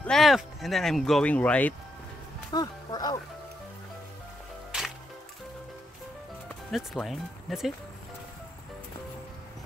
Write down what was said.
Left, and then I'm going right. Huh, we're out. That's line. That's it.